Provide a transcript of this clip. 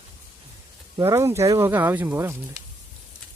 വിറകും ചരുവൊക്കെ ആവശ്യം പോലെ ഉണ്ട്.